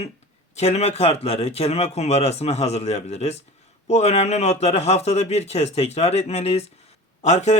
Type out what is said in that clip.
Kelime kartları, kelime kumbarasını hazırlayabiliriz. Bu önemli notları haftada bir kez tekrar etmeliyiz. Arkadaşlar.